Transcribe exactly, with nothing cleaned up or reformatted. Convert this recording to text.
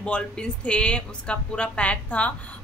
Ball pins थे, उसका पूरा पैक था।